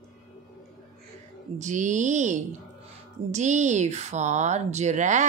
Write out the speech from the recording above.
G. G for giraffe.